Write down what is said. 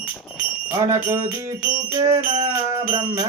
अन कधी चुकेना ब्रह्म्या.